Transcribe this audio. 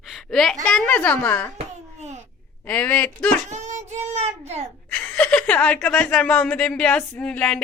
Ve denmez ama. Evet, dur. Arkadaşlar, Muhammed Emin biraz sinirlendi.